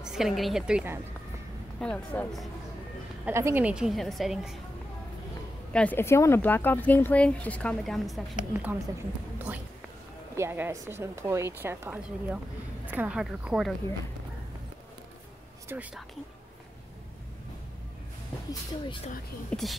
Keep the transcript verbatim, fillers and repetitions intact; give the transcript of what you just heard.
Just kidding, getting hit three times. I know it sucks. I, I think I need to change that in the settings. Guys, if y'all want a Black Ops gameplay, just comment down in the section, in the comment section. Employee. Yeah, guys, there's an employee trying to pause video. It's kind of hard to record out here. He's still restocking. He's still restocking. It's a she.